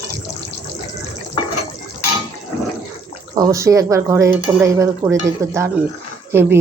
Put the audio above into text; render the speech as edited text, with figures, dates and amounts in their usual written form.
অবশ্যই একবার ঘরে তোমরা এইভাবে করে দেখবে, দারুণ হেভি।